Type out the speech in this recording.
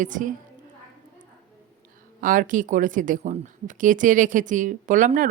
আর কি করেছি দেখুন, কেচে রেখেছি, বললাম না।